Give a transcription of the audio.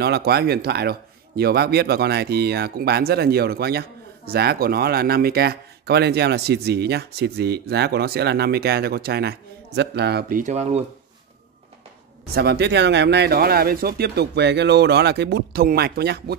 Nó là quá huyền thoại rồi. Nhiều bác biết và con này thì cũng bán rất là nhiều rồi các bác nhá. Giá của nó là 50k. Các bác lên cho em là xịt dỉ nhá, xịt dỉ, giá của nó sẽ là 50k cho con chai này. Rất là hợp lý cho bác luôn. Sản phẩm tiếp theo trong ngày hôm nay đó là bên shop tiếp tục về cái lô đó là cái bút thông mạch thôi nhá. Bút.